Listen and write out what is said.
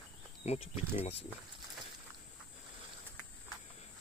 もうちょっと行ってみます。